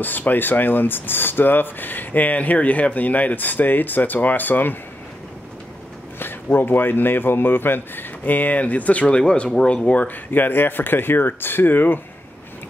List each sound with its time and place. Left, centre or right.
0.0 s speech: left
6.1 s speech: left
10.3 s speech: left